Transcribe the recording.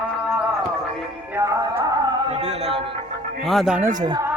हा, जाणंच आहे.